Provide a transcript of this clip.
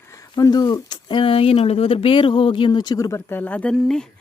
ಒಂದು ಏನು ಹೇಳೋದು, ಅದ್ರ ಬೇರು ಹೋಗಿ ಒಂದು ಚಿಗುರು ಬರ್ತದಲ್ಲ, ಅದನ್ನೇ.